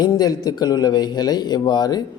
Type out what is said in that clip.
5 எழுத்துக்கள் உள்ளவைகளை எவ்வாறு